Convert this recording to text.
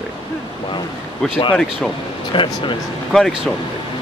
Wow. Which is quite extraordinary. That's amazing. Quite extraordinary.